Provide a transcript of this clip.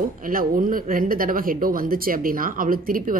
இல்லை 1-2 தடவை ஹெட்டோ வந்துச்சு அப்படின்னா அவளுக்கு திருப்பி.